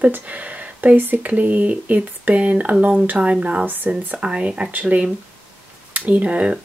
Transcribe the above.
But basically it's been a long time now since I actually, you know,